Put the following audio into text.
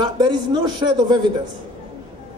There is no shred of evidence.